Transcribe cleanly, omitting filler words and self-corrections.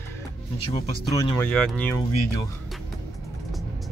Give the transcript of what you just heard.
Ничего постороннего я не увидел.